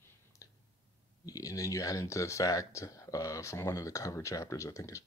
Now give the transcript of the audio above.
And then you add into the fact from one of the cover chapters, I think it's